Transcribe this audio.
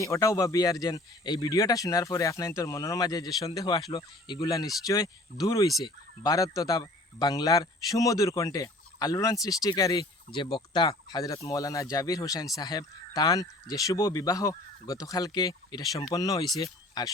ওটাও ভাবি আর যেন এই ভিডিওটা শোনার পরে আপনার তোর মনের মাঝে যে সন্দেহ আসলো এগুলা নিশ্চয় দূর হইছে। ভারত তথা বাংলার সুমধুর কণ্ঠে আলোড়ন সৃষ্টিকারী যে বক্তা হযরত মৌলানা জাবির হোসেন সাহেব তান যে শুভ বিবাহ গতকালকে এটা সম্পন্ন হয়েছে। আর।